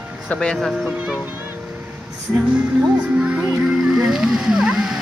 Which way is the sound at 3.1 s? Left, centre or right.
Centre.